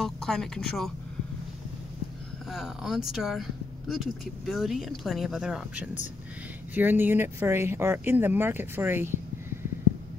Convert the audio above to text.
Climate control, OnStar, Bluetooth capability, and plenty of other options. If you're in the unit for a, or in the market for a